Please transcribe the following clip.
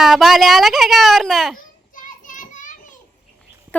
बाले आला काय गावावरनं?